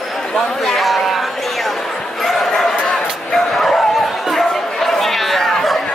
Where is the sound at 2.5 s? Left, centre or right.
Centre.